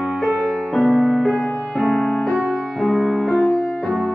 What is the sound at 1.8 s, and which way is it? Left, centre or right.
Music, centre.